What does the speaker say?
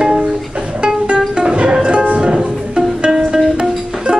(no speech)